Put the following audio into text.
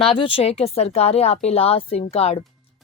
જણાવ્યું છે કે સરકારે આપેલા સિમ કાર્ડ.